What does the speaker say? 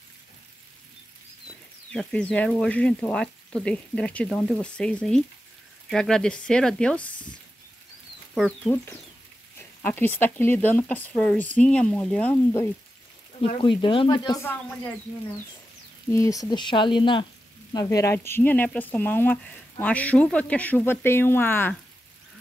Já fizeram hoje, gente, o ato de gratidão de vocês aí. Já agradeceram a Deus por tudo. A Cris tá aqui lidando com as florzinhas, molhando e cuidando. Deus dar uma olhadinha, né? Isso, deixar ali na veiradinha, né? Pra tomar uma chuva, que a chuva tem uma...